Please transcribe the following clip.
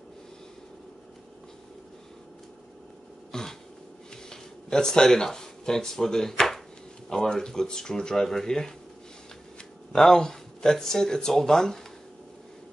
That's tight enough. Thanks for our good screwdriver here. Now that's it, it's all done.